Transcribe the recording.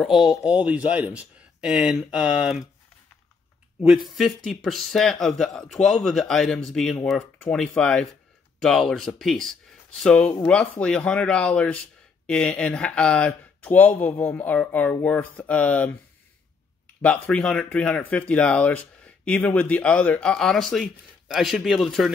All these items, and with 50% of the 12 of the items being worth $25 a piece. So roughly $100, and 12 of them are worth about $300, $350. Even with the other, honestly, I should be able to turn